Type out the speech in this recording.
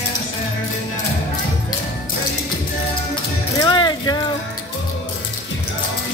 See you later, Joe.